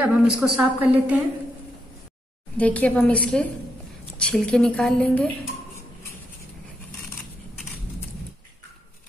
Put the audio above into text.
अब हम इसको साफ कर लेते हैं। देखिए अब हम इसके छिलके निकाल लेंगे।